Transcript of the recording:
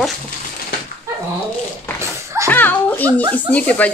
Ау, и с Никой пойдем.